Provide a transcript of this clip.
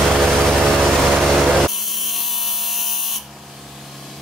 (no speech)